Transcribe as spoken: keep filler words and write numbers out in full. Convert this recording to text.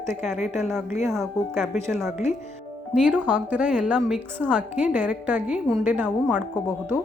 ಮತ್ತು ಕ್ಯಾರೆಟಲ್ಲಾಗಲಿ ಹಾಗೂ ಕ್ಯಾಬೇಜಲ್ಲಾಗಲಿ ನೀರು ಹಾಕ್ದಿರ ಎಲ್ಲ ಮಿಕ್ಸ್ ಹಾಕಿ ಡೈರೆಕ್ಟಾಗಿ ಉಂಡೆ ನಾವು ಮಾಡ್ಕೋಬಹುದು.